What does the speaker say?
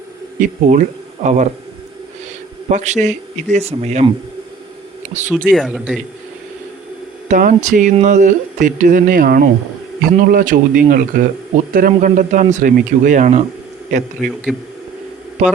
ഇപ്പോൾ അവർ. പക്ഷേ ഇതേ സമയം സുജയാകട്ടെ താൻ ചെയ്യുന്നത് തെറ്റ് തന്നെയാണോ എന്നുള്ള ചോദ്യങ്ങൾക്ക് ഉത്തരം കണ്ടെത്താൻ ശ്രമിക്കുകയാണ്. എത്രയൊക്കെ.